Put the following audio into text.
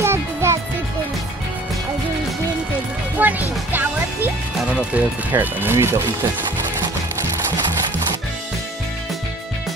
Want to eat sour peas? I don't know if they like the carrot, but maybe they'll eat this.